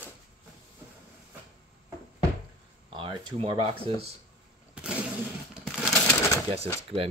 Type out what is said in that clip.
All right, two more boxes. I guess it's been